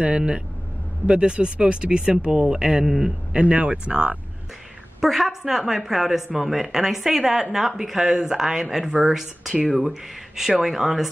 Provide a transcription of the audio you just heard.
But this was supposed to be simple, and now it's not. Perhaps not my proudest moment, and I say that not because I'm adverse to showing honest